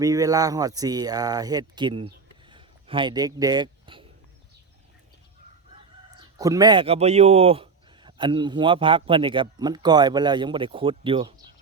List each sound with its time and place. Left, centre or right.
0.0 s a man's voice: centre
2.5 s a sound: centre
6.4 s a man's voice: centre